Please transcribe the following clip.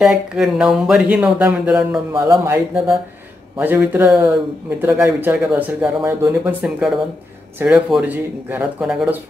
Contact नंबरही नव्हता मित्रांनो. मला माहीत नव्हता माझे मित्र मित्र काय विचार करत असेल, कारण माझ्या दोन्ही पण सिम कार्ड पण सगळे 4G, घरात कोणाकडेच.